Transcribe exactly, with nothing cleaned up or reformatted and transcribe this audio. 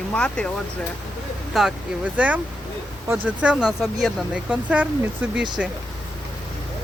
Мати, отже, так і веземо. Отже, це у нас об'єднаний концерн Mitsubishi.